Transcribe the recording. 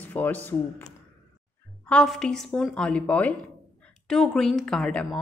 For soup. Half teaspoon olive oil, 2 green cardamom.